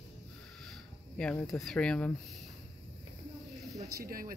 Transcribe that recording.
Yeah, with the three of them. What's she doing with